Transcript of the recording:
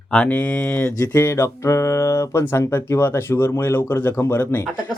आणि जिथे डॉक्टर पण सांगतात की बा आता शुगरमुळे लवकर जखम भरत नाही. आता कसं.